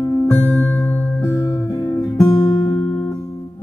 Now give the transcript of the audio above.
(no speech)